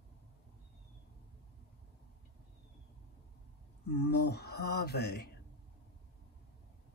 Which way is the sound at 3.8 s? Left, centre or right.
Left.